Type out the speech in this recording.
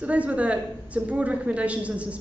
So those were some broad recommendations and some